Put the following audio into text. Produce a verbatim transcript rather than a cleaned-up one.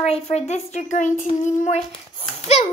Alright, for this you're going to need more soap.